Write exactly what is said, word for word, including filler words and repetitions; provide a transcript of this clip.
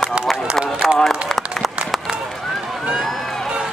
Away first time.